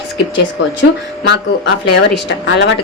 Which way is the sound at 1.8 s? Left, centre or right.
Left.